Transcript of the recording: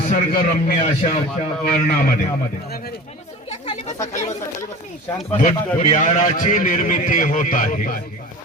निसर्गरम्य अशा वातावरणामध्ये बुद्ध विहाराची निर्मिती होत आहे.